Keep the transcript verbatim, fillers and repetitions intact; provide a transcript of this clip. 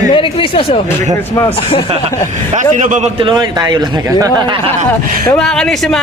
Merry Christmas oh. Merry Christmas. Ah, sino ba magtulungan? Tayo lang. Yung mga kanis, mga